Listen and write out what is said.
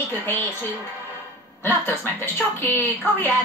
Kikötésünk. Laktózmentes csoki, kaviár.